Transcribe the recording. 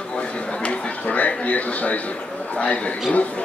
The group is correct, the exercise is very good.